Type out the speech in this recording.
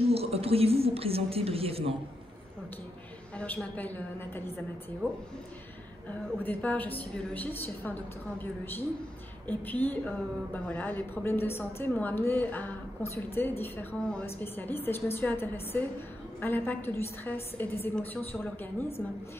Pourriez-vous vous présenter brièvement? Ok. Alors, je m'appelle Nathalie Zamatteo. Au départ, je suis biologiste, j'ai fait un doctorat en biologie. Et puis, voilà, les problèmes de santé m'ont amené à consulter différents spécialistes et je me suis intéressée à l'impact du stress et des émotions sur l'organisme.